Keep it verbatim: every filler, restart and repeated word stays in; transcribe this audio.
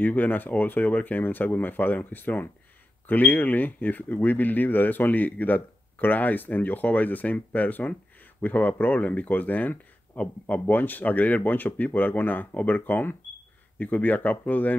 Even as also I overcame and sat with my Father on his throne. Clearly, if we believe that it's only that Christ and Jehovah is the same person, we have a problem, because then a, a bunch, a greater bunch of people are gonna overcome. It could be a couple of them.